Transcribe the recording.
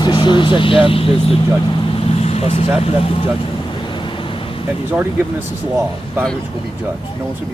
As sure as that death, there's the judgment. Plus, after that, the judgment. And he's already given us his law by which we'll be judged. No one's going to be